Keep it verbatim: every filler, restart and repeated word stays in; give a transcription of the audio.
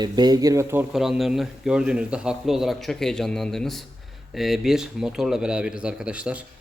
Beygir ve tork oranlarını gördüğünüzde haklı olarak çok heyecanlandığınız bir motorla beraberiz arkadaşlar.